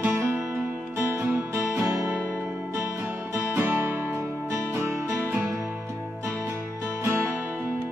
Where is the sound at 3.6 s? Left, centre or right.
Right.